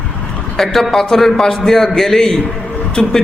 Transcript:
একটা পাথরের পাশ দিয়া গেলেই চুপি।